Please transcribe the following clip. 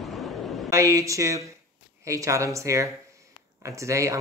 Hi YouTube, H. Adams here, and today I'm